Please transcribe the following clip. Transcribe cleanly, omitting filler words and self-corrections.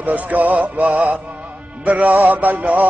بسکاوا برا بلا.